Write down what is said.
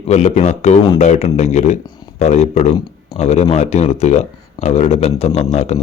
വല്ല പിണക്കവും ഉണ്ടായിട്ടുണ്ടെങ്കിൽ പറയപ്പെടും, അവരെ മാറ്റി നിർത്തുക, അവരുടെ ബന്ധം നന്നാക്കുന്നത്.